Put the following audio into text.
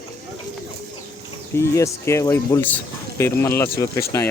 PSKY bulls Perumalla Sivakrishna.